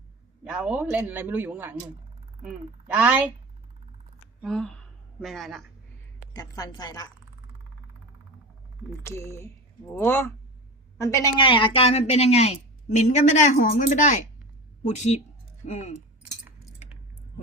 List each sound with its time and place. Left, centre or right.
0.4 s a man's voice: centre
4.4 s speech: centre
6.3 s a woman's voice: centre
9.0 s a woman's voice: centre